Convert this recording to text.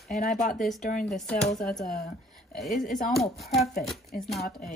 And I bought this during the sales as a, it's almost perfect. It's not a